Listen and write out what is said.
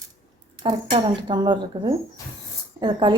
கரெக்டாக 2 டம்ளர் இருக்குது. இதை.